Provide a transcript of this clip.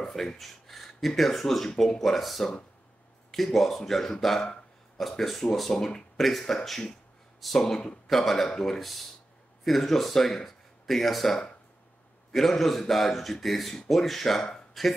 Frente. E pessoas de bom coração, que gostam de ajudar. As pessoas são muito prestativas, são muito trabalhadores. Filhos de Ossanha têm essa grandiosidade de ter esse orixá.